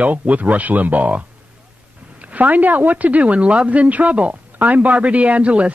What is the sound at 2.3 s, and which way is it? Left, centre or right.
A woman's voice, right.